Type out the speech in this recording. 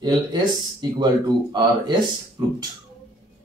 LS equal to RS proved.